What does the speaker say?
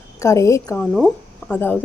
கரையே காணோம். அதாவது.